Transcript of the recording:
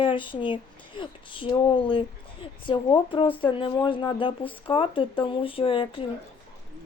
Шершні, пчёлы. Цього просто не можна допускати, тому що як.